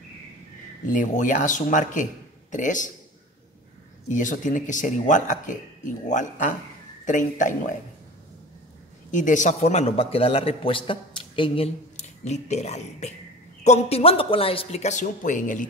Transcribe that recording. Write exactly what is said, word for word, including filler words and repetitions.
Le voy a sumar ¿qué? tres. Y eso tiene que ser igual a ¿qué? Igual a treinta y nueve. Y de esa forma nos va a quedar la respuesta en el literal B. Continuando con la explicación, pues en el